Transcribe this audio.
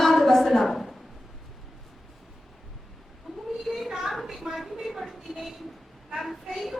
வசனம். பூமியிலே நான் உம்மை மகிமைப்படுத்தினேன். நான் செய்யும்.